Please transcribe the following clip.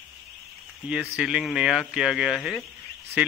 ये सीलिंग नया किया गया है।